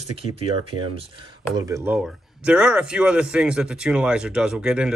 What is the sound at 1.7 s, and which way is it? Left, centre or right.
Speech, centre.